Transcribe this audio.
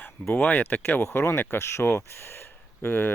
Буває таке в охоронника, що